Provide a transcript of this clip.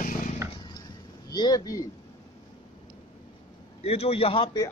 ये जो यहाँ पे।